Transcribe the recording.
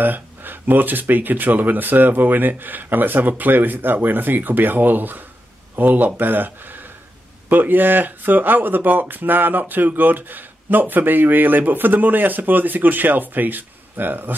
motor speed controller and a servo in it, and let's have a play with it that way, and I think it could be a whole lot better. But yeah, so out of the box, nah, not too good. Not for me really, but for the money I suppose it's a good shelf piece.